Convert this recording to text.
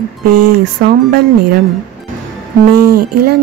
பே சாம்பல் நிறம். மே.